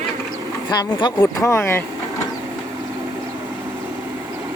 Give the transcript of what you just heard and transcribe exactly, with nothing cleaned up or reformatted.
ทำเขาขุดท่อไง